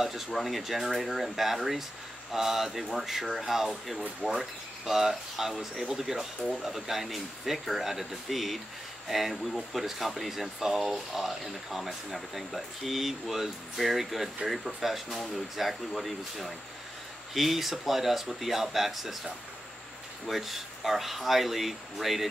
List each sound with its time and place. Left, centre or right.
0.0 s speech: centre